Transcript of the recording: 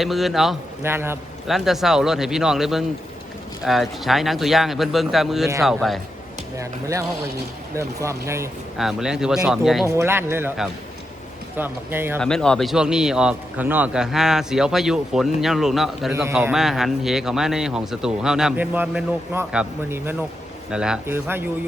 มื้ออื่นเอา แม่นครับ ลั่นแต่เช้ารถให้พี่น้องเลยเบิ่งฉายหนังตัวอย่างให้เพิ่นเบิ่งแต่มื้ออื่นเช้าไป แม่นมื้อแรกเขาก็สิเริ่มซ้อมไง มื้อแลงถือว่าซ้อมใหญ่ ตัวมโหฬารเลยเหรอ ครับ ซ้อมบักไงครับ ถ้าแม่นออกไปช่วงนี้ออกข้างนอกก็ห้าเสียวพายุฝนยังลูกเนาะก็เลยต้องเข้ามาหันเหเข้ามาในห้องสตูเฮานำ เป็นบอลแม่นกเนาะ ครับ มื้อนี้แม่นก นั่นแหละฮะ เจอพายุ